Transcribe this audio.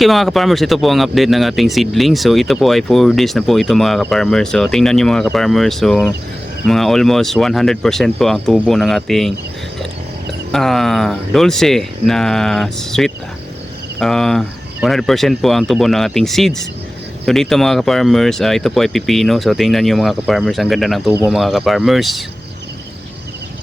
Okay mga ka-farmers, ito po ang update ng ating seedling. So ito po ay 4 days na po ito mga ka-farmers. So tingnan niyo mga ka-farmers, so mga almost 100% po ang tubo ng ating dulce na sweet. 100% po ang tubo ng ating seeds. So dito mga ka-farmers, ito po ay pipino. So tingnan niyo mga ka-farmers, ang ganda ng tubo mga ka-farmers.